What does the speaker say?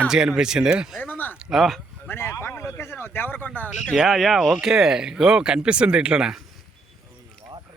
మంచిగా అనిపించింది. Yeah, okay. ఓ కనిపిస్తుంది ఇట్లనా.